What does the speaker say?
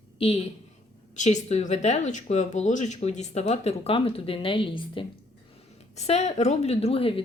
І чистою виделочкою або ложечкою діставати, руками туди не лізти. Все, роблю друге.